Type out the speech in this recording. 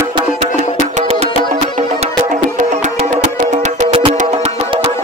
(no speech)